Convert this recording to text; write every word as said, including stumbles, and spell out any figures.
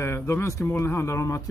De önskemålen handlar om att